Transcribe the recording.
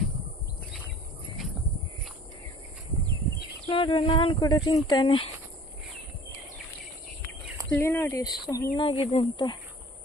ನೋಡುವ, ನಾನು ಕೂಡ ತಿಂತೇನೆ. ಇಲ್ಲಿ ನೋಡಿ ಎಷ್ಟು ಹಣ್ಣಾಗಿದೆ ಅಂತ.